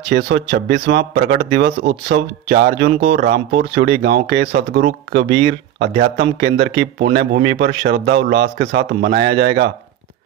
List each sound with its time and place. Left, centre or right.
0.1 s speech: right